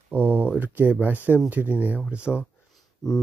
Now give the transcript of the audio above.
이렇게 말씀드리네요. 그래서.